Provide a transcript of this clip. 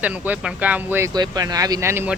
કોઈ પણ કામ હોય, કોઈ પણ આવી નાની મોટી.